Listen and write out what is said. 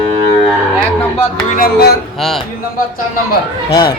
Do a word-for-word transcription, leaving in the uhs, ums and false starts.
এক নাম্বার, দুই নাম্বার, হ্যাঁ। তিন নাম্বার, চার নাম্বার। হ্যাঁ।